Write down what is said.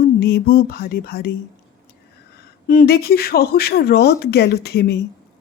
নেব ভারে ভারে। দেখি সহসা রথ গেল থেমে।